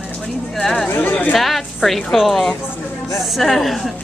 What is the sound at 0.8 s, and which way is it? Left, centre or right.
Speech, left.